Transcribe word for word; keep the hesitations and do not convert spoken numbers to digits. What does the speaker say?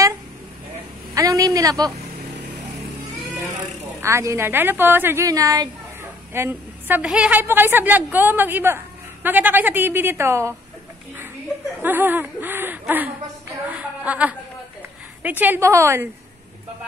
Anong name nila po? Ah, Junard. Hello po, Sir Junard. And sub hey, hi po kayo sa vlog ko. Mag-iba, makita kayo sa T V dito. Ah, ah. Richelle Bohol.